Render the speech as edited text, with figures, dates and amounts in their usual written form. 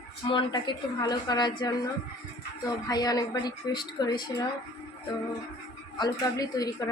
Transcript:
মনটাকে একটু ভালো করার জন্য। তো ভাই অনেকবার রিকোয়েস্ট করেছিল, তো আলু কাবলি তৈরি করা।